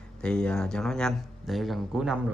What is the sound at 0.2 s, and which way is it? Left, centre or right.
Speech, centre.